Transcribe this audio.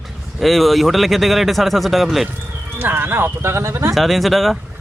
এই ওই হোটেলে খেতে গেলে এটা 750 টাকা প্লেট। না না, অত টাকা নেবে না। 350 টাকা।